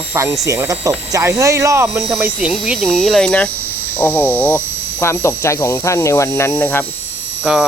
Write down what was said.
ฟังเสียงแล้วก็ตกใจ เฮ้ยรอบมันทำไมเสียงวีดอย่างนี้เลยนะ โอ้โห ความตกใจของท่านในวันนั้นนะครับ ก็